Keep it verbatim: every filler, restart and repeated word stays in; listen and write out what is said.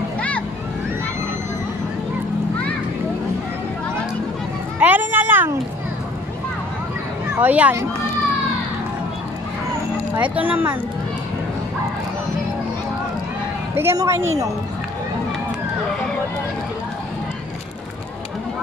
Ere na lang. O, yan. O, ito naman. Bigyan mo kay Ninong.